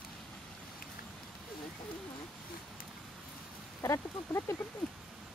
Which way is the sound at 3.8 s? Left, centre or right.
Left.